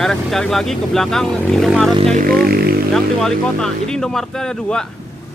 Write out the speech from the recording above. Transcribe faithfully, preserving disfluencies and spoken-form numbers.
Harus cari lagi ke belakang Indomaretnya itu yang di Wali Kota. Jadi Indomaretnya ada dua.